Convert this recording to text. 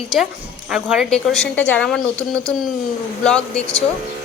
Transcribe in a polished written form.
আর ঘরের ডেকোরেশনটা যারা আমার নতুন নতুন ব্লগ দেখছো।